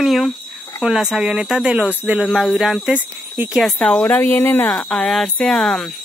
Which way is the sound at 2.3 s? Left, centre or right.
Centre.